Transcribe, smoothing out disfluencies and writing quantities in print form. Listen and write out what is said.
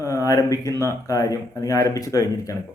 ആരംഭിക്കുന്ന കാര്യം അല്ലെങ്കിൽ ആരംഭിച്ച് കഴിഞ്ഞിരിക്കുകയാണ് ഇപ്പോൾ.